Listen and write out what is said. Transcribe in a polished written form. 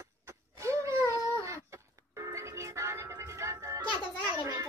כן, אתם זה לא.